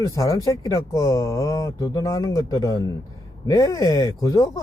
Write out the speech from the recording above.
사람 새끼라고 두둔하는 것들은 내 구조가.